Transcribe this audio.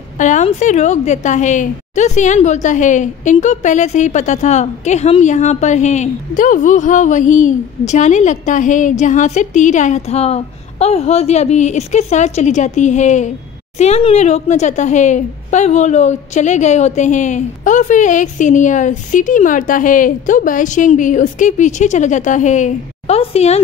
आराम से रोक देता है। तो सियान बोलता है इनको पहले से ही पता था कि हम यहाँ पर हैं। तो वो वहीं जाने लगता है जहाँ से तीर आया था और होजिया भी इसके साथ चली जाती है। सियान उन्हें रोकना चाहता है पर वो लोग चले गए होते हैं। और फिर एक सीनियर सीटी मारता है तो बाईशेंग भी उसके पीछे चला जाता है और सियान।